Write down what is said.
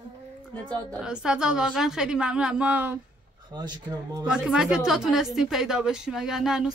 نجات دادی. سجاد، واقعا خیلی ممنونم. ما خواهش کنم، ما با کمک تو تونستیم پیدا بشیم، اگر نه هنوز.